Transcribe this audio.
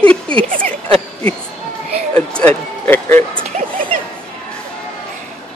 He's a dead parrot.